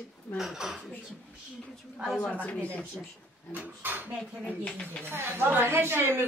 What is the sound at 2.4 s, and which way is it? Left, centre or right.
Speech, centre.